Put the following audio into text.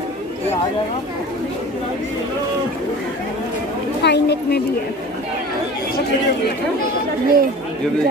High neck में भी है ये।